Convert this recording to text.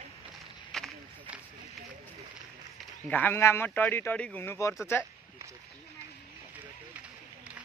घाम घाममा टडी टडी घुम्नु पर्छ चाहिँ।